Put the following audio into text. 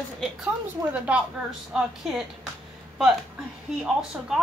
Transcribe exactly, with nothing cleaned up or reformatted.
It comes with a doctor's uh, kit, but he also got